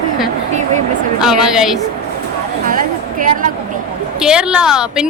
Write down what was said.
குட்டியை போய் இப்படி சொல்லிட்டீங்க. ஆமா கைஸ். அழகு கேரளா குட்டி. கேரளா பெண்.